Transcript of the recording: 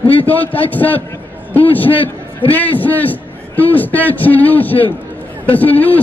We don't accept bullshit, racist, two-state solution. The solution.